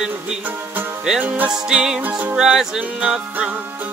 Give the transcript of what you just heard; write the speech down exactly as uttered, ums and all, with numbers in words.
Heat, and the steam's rising up from.